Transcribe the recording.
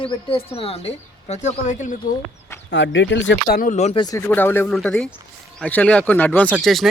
పెట్టేస్తున్నాను అండి. ప్రతి ఒక్క వెహికల్ మీకు డీటెయిల్స్ చెప్తాను. లోన్ ఫెసిలిటీ కూడా అవైలబుల్ ఉంటుంది. యాక్చువల్గా కొన్ని అడ్వాన్స్ వచ్చేసినాయి.